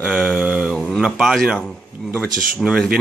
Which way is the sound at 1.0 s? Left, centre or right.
Centre.